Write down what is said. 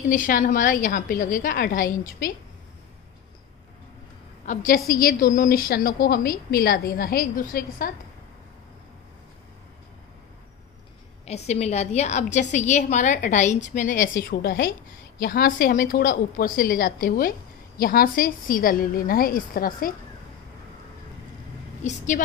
एक निशान हमारा यहाँ पे लगेगा 2.5 इंच पे। अब जैसे ये दोनों निशानों को हमें मिला देना है एक दूसरे के साथ, ऐसे मिला दिया। अब जैसे ये हमारा 2.5 इंच मैंने ऐसे छोड़ा है, यहाँ से हमें थोड़ा ऊपर से ले जाते हुए यहाँ से सीधा ले लेना है इस तरह से। इसके बाद।